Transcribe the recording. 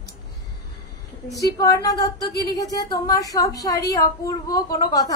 শ্রীপর্ণা দত্ত কি লিখেছে? তোমার সব শাড়ি অপূর্ব, কোনো কথা।